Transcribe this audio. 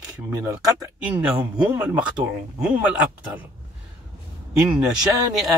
من القطع، إنهم هم المقطوعون، هم الأبتر. إن شانئك.